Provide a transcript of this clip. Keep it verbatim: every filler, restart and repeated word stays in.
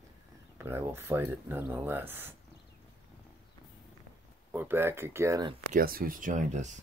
But I will fight it nonetheless. We're back again, and guess who's joined us?